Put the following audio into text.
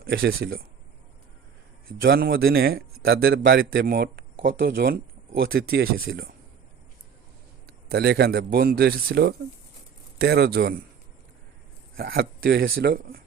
এসেছিল। জন্মদিনে তাদের বাড়িতে মোট কতজন অতিথি এসেছিল? তাহলে এখান থেকে বন্ধু এসেছিল 13 জন, আর আত্মীয় এসেছিল।